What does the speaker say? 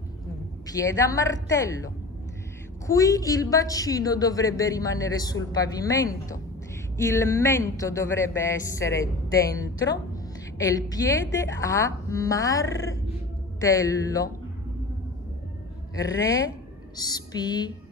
Piede a martello. Qui il bacino dovrebbe rimanere sul pavimento, il mento dovrebbe essere dentro e il piede a martello. Respiro.